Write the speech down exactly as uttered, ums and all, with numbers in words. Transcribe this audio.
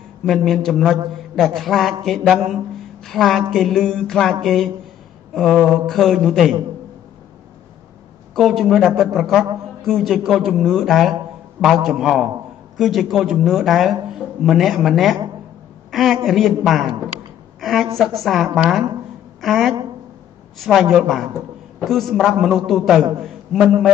មិនមានចំណុចដែលខ្លាចគេដឹង ខ្លាចគេឮ ខ្លាចគេអឺឃើញនោះទេ។ គោលជំនឿដែលពិតប្រាកដ គឺជាគោលជំនឿដែលបើកចំហ គឺជាគោលជំនឿដែលម្នាក់ម្នាក់អាចរៀនបាន អាចសិក្សាបាន អាចស្វែងយល់បាន គឺសម្រាប់មនុស្សទូទៅ មិនមែន។